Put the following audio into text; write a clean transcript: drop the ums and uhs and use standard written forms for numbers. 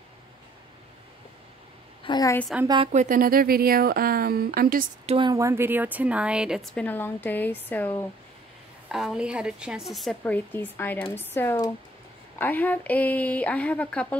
Hi guys, I'm back with another video. I'm just doing one video tonight. It's been a long day, so I only had a chance to separate these items. So I have a couple.